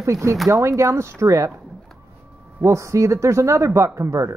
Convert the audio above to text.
If we keep going down the strip, we'll see that there's another buck converter.